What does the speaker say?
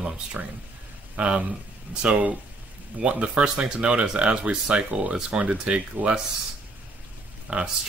Strain. The first thing to note is as we cycle, it's going to take less